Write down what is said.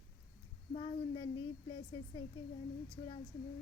బాగుందండి ప్లేసెస్ అయితే కానీ చూడాల్సింది.